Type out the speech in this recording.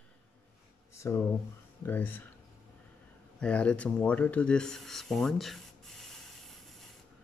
So guys, I added some water to this sponge.